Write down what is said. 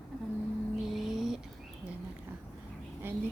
อันนี้เดี๋ยวนะคะ อันนี้